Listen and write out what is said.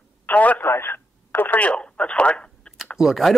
Oh, that's nice. Good for you. That's fine. Look, I